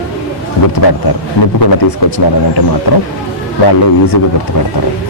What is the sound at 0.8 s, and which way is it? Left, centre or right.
Speech, left.